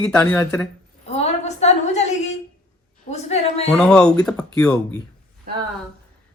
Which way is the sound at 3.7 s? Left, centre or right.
Centre.